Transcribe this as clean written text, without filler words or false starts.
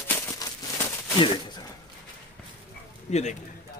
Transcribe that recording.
ये देखिए सर, ये देखिए।